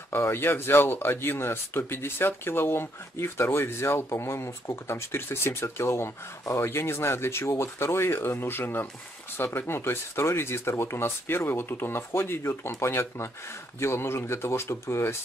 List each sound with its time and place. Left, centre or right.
0.1 s speech: left